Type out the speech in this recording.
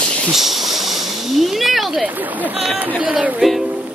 Nailed it! To the rim.